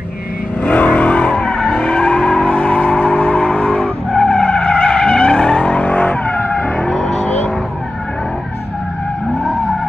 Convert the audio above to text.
Oh shit.